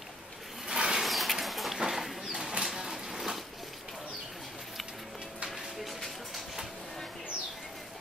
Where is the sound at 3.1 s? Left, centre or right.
Centre.